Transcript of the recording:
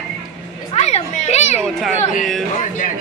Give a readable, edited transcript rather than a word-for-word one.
You know what time it is.